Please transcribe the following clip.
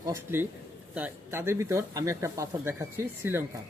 Costly. তাই তাদের ভিতর আমি একটা পাথর দেখাচ্ছি শ্রীলঙ্কা।